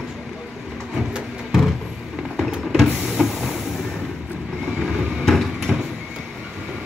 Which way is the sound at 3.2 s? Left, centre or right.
Centre.